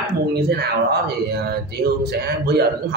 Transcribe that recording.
Vuông như thế nào đó thì chị Hương sẽ bữa giờ cũng.